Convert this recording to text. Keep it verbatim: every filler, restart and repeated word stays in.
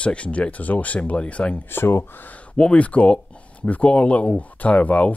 Six injectors, all the same bloody thing. So what we've got, we've got our little tyre valve.